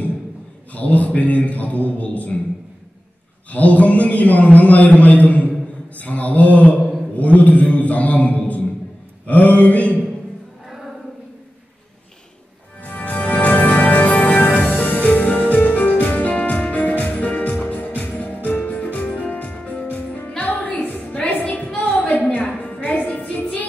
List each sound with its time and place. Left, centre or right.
0.7 s a man's voice: left
3.5 s a man's voice: left
9.2 s a sound: left
12.8 s music: left
21.7 s a sound: left
22.6 s music: left